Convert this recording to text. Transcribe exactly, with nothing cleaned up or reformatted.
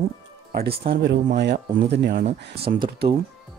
അടിസ്ഥാനപരവുമായ ഒന്നു തന്നെയാണ് സംതൃപ്തവും.